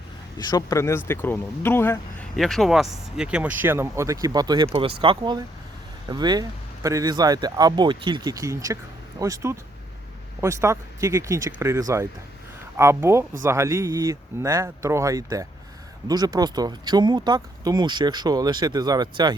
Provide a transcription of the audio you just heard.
Щоб принизити крону. Друге, якщо у вас якимось чином отакі батоги повискакували, ви прирізаєте або тільки кінчик, ось тут, ось так, тільки кінчик прирізаєте, або взагалі її не трогаєте. Дуже просто. Чому так? Тому що якщо лишити зараз ця